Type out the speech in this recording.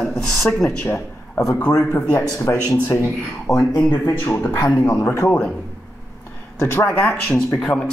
The signature of a group of the excavation team or an individual, depending on the recording. The drag actions become